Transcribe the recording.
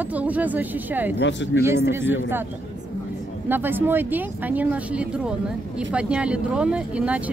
Уже защищают. 20 миллионов Есть результаты. На восьмой день они нашли дроны и подняли дроны и начали.